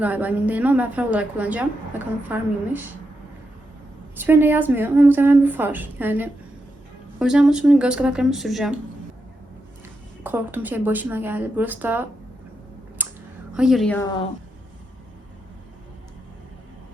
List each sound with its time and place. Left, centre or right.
0.0 s a woman's voice: centre
4.2 s a woman's voice: centre
10.2 s a woman's voice: centre
13.0 s a sound: centre
13.5 s a woman's voice: centre